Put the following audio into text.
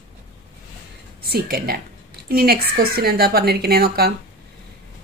സീക്കൻ്റ് ആണ്. ഇനി next question എന്താ പറഞ്ഞിരിക്കണേ നോക്കാം.